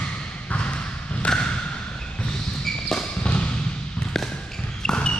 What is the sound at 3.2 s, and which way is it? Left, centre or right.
Music, left.